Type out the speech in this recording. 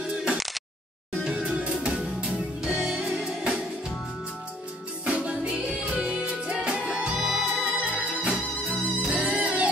ねえ、そばにいて。